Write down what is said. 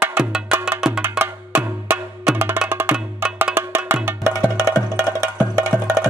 (no speech)